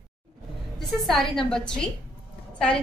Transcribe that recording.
This is saree number 3. Saree